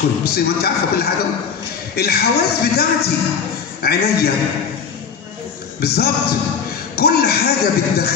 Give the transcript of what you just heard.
بصي، ما انت عارفه كل حاجة. الحواس بتاعتي، عينيا بالظبط، كل حاجة بتدخل.